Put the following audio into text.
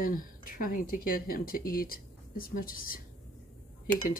And trying to get him to eat as much as he can.